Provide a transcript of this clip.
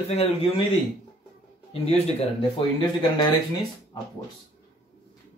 Finger will give me the induced current. Therefore, induced current direction is upwards.